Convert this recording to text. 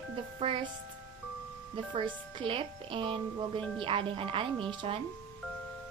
The first clip, and we're going to be adding an animation.